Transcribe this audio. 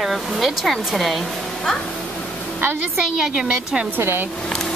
Midterm today. Huh? I was just saying you had your midterm today.